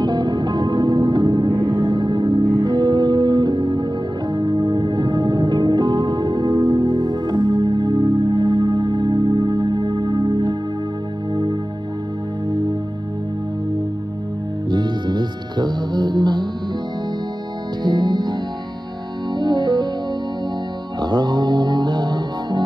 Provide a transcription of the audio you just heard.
These mist-covered mountains are a home now for